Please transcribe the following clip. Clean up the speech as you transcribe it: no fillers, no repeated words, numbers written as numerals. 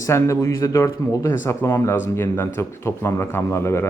Senle bu %4 mü oldu? Hesaplamam lazım yeniden toplam rakamlarla beraber.